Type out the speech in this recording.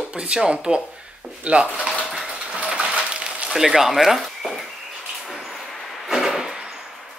Posizioniamo un po' la telecamera.